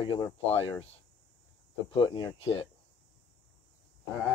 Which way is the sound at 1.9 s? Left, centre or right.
Centre.